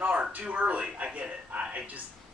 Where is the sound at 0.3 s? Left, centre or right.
Right.